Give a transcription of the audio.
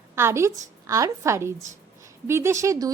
আরিজ আর ফারিজ। বিদেশে দুই।